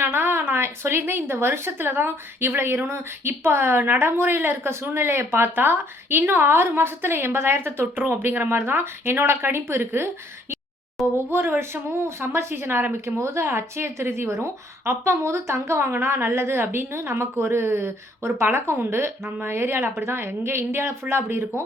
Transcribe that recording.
ஆனா நான் சொல்லியிருந்தேன், இந்த வருஷத்துல தான் இவ்வளோ ஏறும்னு. இப்ப நடைமுறையில இருக்க சூழ்நிலைய பார்த்தா, இன்னும் 6 மாசத்துல 80,000 தொட்டுரும் அப்படிங்கிற மாரி தான் என்னோட கணிப்பு இருக்கு. ஒவ்வொரு வருஷமும் சம்மர் சீசன் ஆரம்பிக்கும்போது அட்சய திருதி வரும். அப்பம்போது தங்கம் வாங்குனா நல்லது அப்படின்னு நமக்கு ஒரு ஒரு பழக்கம் உண்டு. நம்ம ஏரியால அப்படிதான். எங்கே இந்தியால ஃபுல்லா அப்படி இருக்கும்.